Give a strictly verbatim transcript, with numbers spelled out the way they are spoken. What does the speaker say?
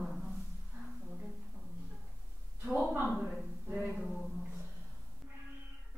어렵다. 저음만 그래. 레도.